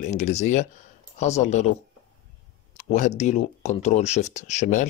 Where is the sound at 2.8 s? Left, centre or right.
Left.